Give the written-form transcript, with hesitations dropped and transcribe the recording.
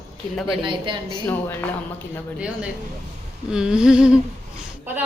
కింద పడింది. అయితే అండి. స్నో వల్ల అమ్మ కింద పడింది.